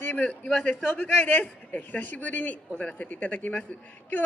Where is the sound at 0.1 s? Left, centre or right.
Left.